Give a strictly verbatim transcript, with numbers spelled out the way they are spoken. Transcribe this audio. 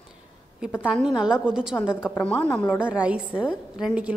இப்போ தண்ணி நல்லா கொதிச்சு வந்ததுக்கப்புறமா நம்மளோட ரைஸு ரெண்டு கிலோ.